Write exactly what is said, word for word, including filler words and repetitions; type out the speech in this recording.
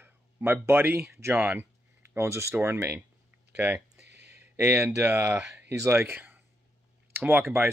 My buddy, John, owns a store in Maine, okay? And uh, he's like, I'm walking by.